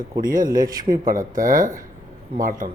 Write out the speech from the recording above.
கூடிய லட்சுமி படத்தை மாட்டணும்.